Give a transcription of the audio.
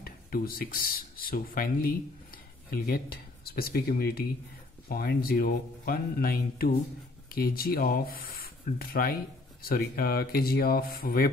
26. So finally you'll get specific humidity 0.0192 kg of dry, sorry, kg of vapor.